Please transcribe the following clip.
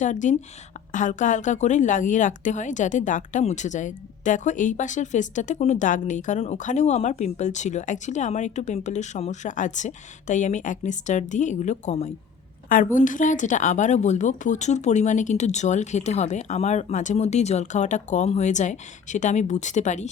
4 দিন হালকা হালকা করে লাগিয়ে রাখতে হয় যাতে দাগটা মুছে যায়। দেখো এই পাশের ফেসটাতে কোনো দাগ নেই, কারণ ওখানেও আমার পিম্পল ছিল। অ্যাকচুয়ালি আমার একটু পিম্পলের সমস্যা আছে, তাই আমি অ্যাকনেস্টার দিয়ে এগুলো কমাই। আর বন্ধুরা, যেটা আবারও বলবো, প্রচুর পরিমাণে কিন্তু জল খেতে হবে। আমার মাঝে মধ্যেই জল খাওয়াটা কম হয়ে যায়, সেটা আমি বুঝতে পারি।